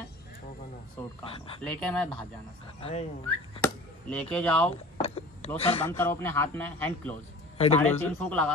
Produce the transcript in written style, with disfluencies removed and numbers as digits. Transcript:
100 का नोट। लेके मैं भाग जाना सर। अरे। लेके जाओ। लो सर, बंद करो अपने हाथ में, हैंड क्लोज। 3.5 फूक लगा।